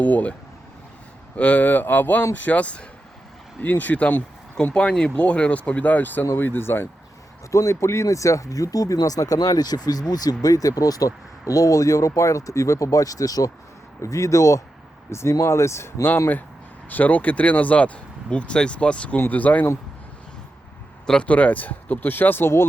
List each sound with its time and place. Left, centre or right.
0.0 s speech: left
1.4 s speech: left
7.5 s speech: left
15.1 s speech: left
16.9 s speech: left
21.1 s speech: centre; by 22.6 s left